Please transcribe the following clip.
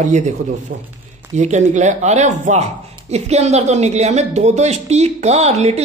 और ये देखो दोस्तों ये क्या निकला है, अरे वाह, इसके अंदर तो निकले हमें दो दो स्टिकर।